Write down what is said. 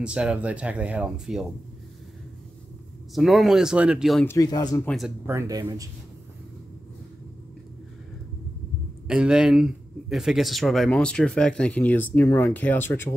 Instead of the attack they had on field. So normally this will end up dealing 3,000 points of burn damage. And then, if it gets destroyed by a monster effect, then I can use Numeron Chaos Ritual